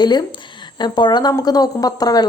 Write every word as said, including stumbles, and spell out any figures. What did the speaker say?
പുഴ നമുക്ക് നോക്കുമ്പോൾ അത്ര വെള്ളം.